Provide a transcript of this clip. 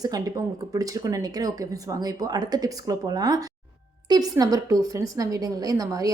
கண்டிப்பாக உங்களுக்கு பிடிச்சிருக்கும்னு நினைக்கிறேன். ஓகே ஃப்ரெண்ட்ஸ், வாங்க இப்போ அடுத்த டிப்ஸ்குள்ளே போகலாம். Tips number 2 friends, நம்ம வீடுங்களில் இந்த மாதிரி